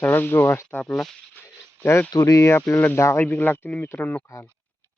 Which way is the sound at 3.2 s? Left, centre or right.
Left.